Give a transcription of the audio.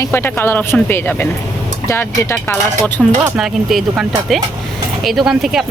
কয়টা colour option পেয়ে যাবেন, যার যেটা কালার পছন্দ আপনারা কিন্তু এই দোকান থেকে।